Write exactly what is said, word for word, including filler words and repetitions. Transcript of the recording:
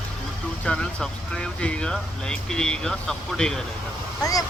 YouTube channel subscribe ചെയ്യുക, like ചെയ്യുക, support ചെയ്യുക എല്ലാവരും. അത്.